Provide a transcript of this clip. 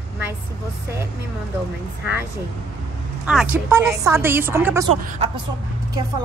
Mas se você me mandou mensagem... Ah, que palhaçada isso. Como que a pessoa quer falar?